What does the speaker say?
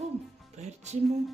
Перчимо.